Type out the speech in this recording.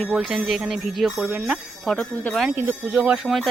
বলছেন যে এখানে ভিডিও করবেন না, ফটো তুলতে পারেন, কিন্তু পুজো হওয়ার সময় তো।